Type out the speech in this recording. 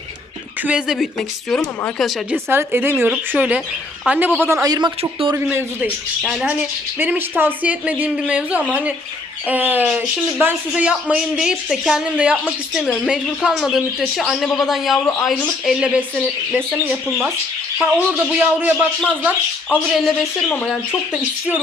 Küvezde büyütmek istiyorum ama arkadaşlar cesaret edemiyorum. Şöyle anne babadan ayırmak çok doğru bir mevzu değil. Yani hani benim hiç tavsiye etmediğim bir mevzu ama hani şimdi ben size yapmayın deyip de kendim de yapmak istemiyorum. Mecbur kalmadığım müddetçe anne babadan yavru ayrılıp elle besleme yapılmaz. Ha olur da bu yavruya bakmazlar. Alır elle beslerim ama yani çok da istiyorum.